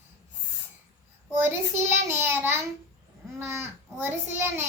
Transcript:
ஒரு சில நேரம்.